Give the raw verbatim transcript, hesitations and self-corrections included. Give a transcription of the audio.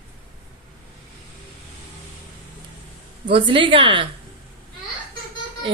Vou desligar.